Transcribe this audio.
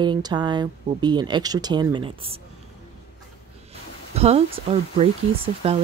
Time will be an extra 10 minutes. Pugs are brachycephalic.